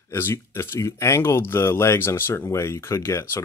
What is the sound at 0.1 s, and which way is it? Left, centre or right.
Speech, left.